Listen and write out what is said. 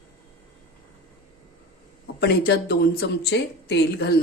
आपण ह्याच्यात 2 चमचे तेल घालणार.